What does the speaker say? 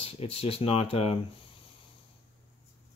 It's just not.